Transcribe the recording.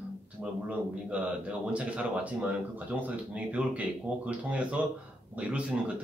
정말 물론 우리가 내가 원치 않게 살아왔지만 그 과정 속에 분명히 배울 게 있고 그걸 통해서 뭔가 이룰 수 있는 것들.